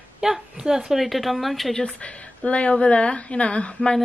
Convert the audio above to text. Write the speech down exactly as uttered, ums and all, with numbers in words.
Yeah, so that's what I did on lunch. I just lay over there in a minus.